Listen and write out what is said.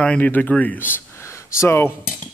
90 degrees. So